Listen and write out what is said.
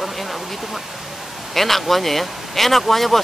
Enak begitu, Pak. Enak kuahnya ya. Enak kuahnya, Bos.